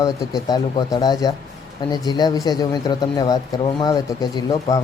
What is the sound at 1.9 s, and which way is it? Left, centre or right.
Speech, centre.